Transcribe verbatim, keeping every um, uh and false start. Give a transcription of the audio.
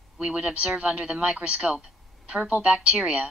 we would observe under the microscope purple bacteria.